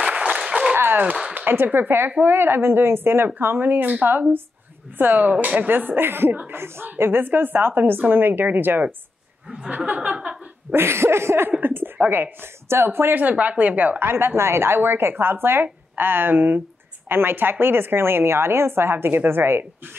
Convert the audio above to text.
And to prepare for it, I've been doing stand-up comedy in pubs. So if this goes south, I'm just going to make dirty jokes. Okay, so pointer to the broccoli of Go. I'm Beth Knight. I work at Cloudflare, and my tech lead is currently in the audience, so I have to get this right.